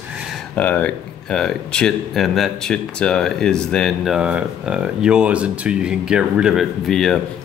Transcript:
chit, and that chit is then yours until you can get rid of it via